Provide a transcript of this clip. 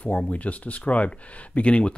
Form we just described, beginning with